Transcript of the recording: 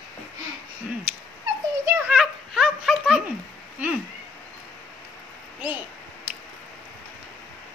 Hot, hot, hot, hot.